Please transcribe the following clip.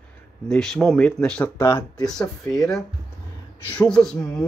Neste momento, nesta tarde, terça-feira, chuvas.